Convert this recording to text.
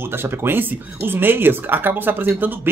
Da Chapecoense, os meias acabam se apresentando bem.